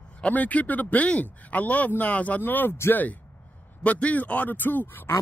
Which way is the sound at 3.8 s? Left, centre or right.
Left.